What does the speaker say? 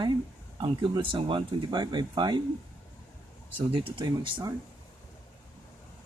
Ang cube roots ng 125 ay 5. So dito tayo mag-start.